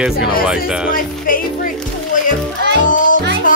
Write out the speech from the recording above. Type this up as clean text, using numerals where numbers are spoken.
Is gonna like that. This is my favorite toy of all time.